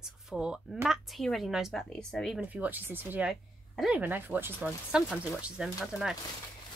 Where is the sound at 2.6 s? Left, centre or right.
Right.